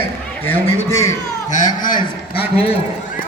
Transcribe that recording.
เกลมีพื้นที่แทงให้การภู